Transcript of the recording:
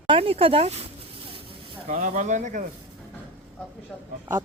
Ne kadar? Karnabarlar ne kadar? 60.